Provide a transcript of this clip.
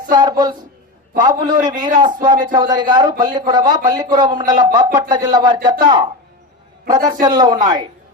SR bulls Pavuluri Veeraswamy Chowdary గారు, బల్లికురవ మండలం బాపట్ల జిల్లా వారి జత ప్రదర్శనలో ఉన్నాయి.